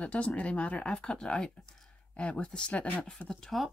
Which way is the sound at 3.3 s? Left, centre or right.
Centre.